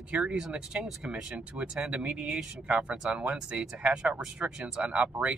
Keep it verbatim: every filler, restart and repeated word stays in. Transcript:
Securities and Exchange Commission to attend a mediation conference on Wednesday to hash out restrictions on operations.